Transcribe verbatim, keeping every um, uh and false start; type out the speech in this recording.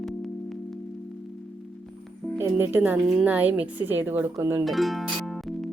എന്നിട്ട് നന്നായി മിക്സ് ചെയ്ത് കൊടുക്കുന്നുണ്ട്.